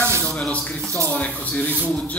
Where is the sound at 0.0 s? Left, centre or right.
Right.